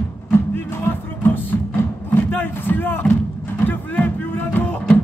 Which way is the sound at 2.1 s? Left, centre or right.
Left.